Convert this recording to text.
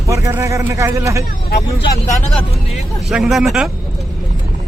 पर करण्या करणे काय दिलं आहे? आपण शेंगदाणा घालून. शेंगदाणा.